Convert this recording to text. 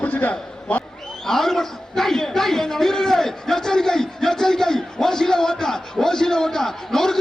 ஆறு. வீரர்களே எச்சரிக்கை, எச்சரிக்கை. ஓசியில ஓட்டா, ஓசியில ஓட்டா. நொறுக்கு.